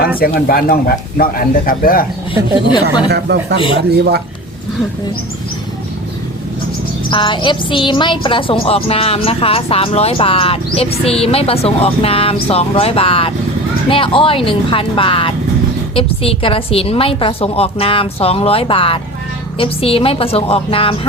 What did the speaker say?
ฟังเสียงหวานๆน้องบะน้องอันเด้อครับเด้อ ลองฟังครับลองฟังหวานนี้บ่ FC ไม่ประสงค์ออกนามนะคะ 300 บาท FC ไม่ประสงค์ออกนาม 200 บาท แม่อ้อย 1,000 บาท FC กระสินไม่ประสงค์ออกนาม 200 บาท FC ไม่ประสงค์ออกนาม